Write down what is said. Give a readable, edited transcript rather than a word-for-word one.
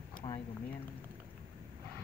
ខ្វាយក៏មាន។